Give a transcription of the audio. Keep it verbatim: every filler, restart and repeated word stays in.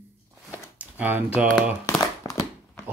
And uh,